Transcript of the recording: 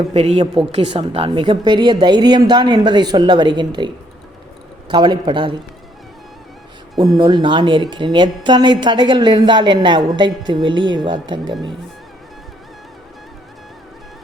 மிகப்பெரிய பொக்கிஷம்தான், மிகப்பெரிய தைரியம்தான் என்பதை சொல்ல வருகின்றேன். கவலைப்படாதே, உன்னுள் நான் இருக்கிறேன். எத்தனை தடைகள் இருந்தால் என்ன, உடைத்து வெளியே வா தங்கமே.